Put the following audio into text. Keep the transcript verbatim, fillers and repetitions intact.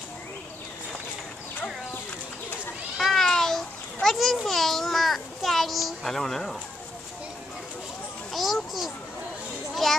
Hi. What's his name, Daddy? I don't know. I think he's Jeff.